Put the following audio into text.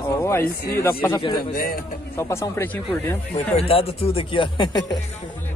Oh, aí sim, dá pra passar também. Só passar um pretinho por dentro. Foi cortado tudo aqui, ó.